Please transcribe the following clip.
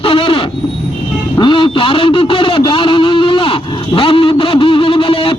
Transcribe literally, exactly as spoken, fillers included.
ತಗೋರಿ. ನೀವು ಗ್ಯಾರಂಟಿ ಕೊಡ್ರಿ, ಬ್ಯಾಡ ಅನ್ನಂಗಿಲ್ಲ. ಬಂದಿದ್ರ ಡೀಸೆಲ್ ಬೆಲೆ.